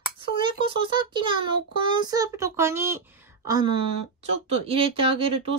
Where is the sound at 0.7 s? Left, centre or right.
Centre.